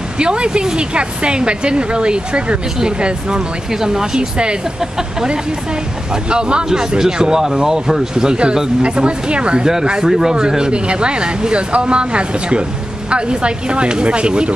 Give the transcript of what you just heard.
The only thing he kept saying, but didn't really trigger me because normally Because I'm nauseous. He said, what did you say? Oh, Mom has a camera. Just a lot on all of hers, because I said, where's the camera? Your dad is 3 rubs ahead of me. Leaving Atlanta, and he goes, oh, Mom has a camera. That's good. He's like, you know what? He's like, mix it with the